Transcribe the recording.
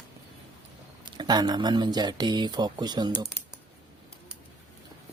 Tanaman menjadi fokus untuk.